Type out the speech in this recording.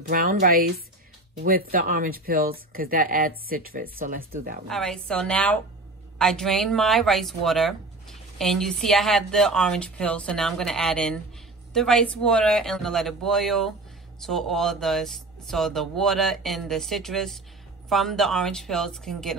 Brown rice with the orange peels because that adds citrus. So let's do that one. All right, so now I drained my rice water and you see I have the orange peel. So now I'm gonna add in the rice water and I'm gonna let it boil so the water and the citrus from the orange peels can get.